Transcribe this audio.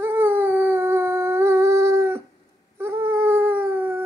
(no speech)